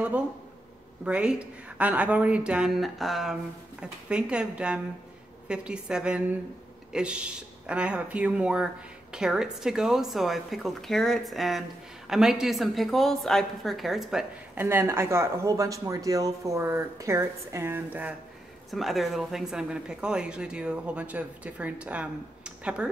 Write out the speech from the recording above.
Right? And I've already done, I think I've done 57-ish, and I have a few more carrots to go. So I've pickled carrots, and I might do some pickles. I prefer carrots, and then I got a whole bunch more dill for carrots and some other little things that I'm going to pickle. I usually do a whole bunch of different peppers.